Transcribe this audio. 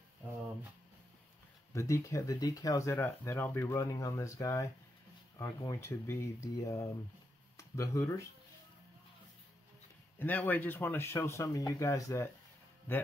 The decals that I'll be running on this guy are going to be the Hooters. And that way, I just want to show some of you guys that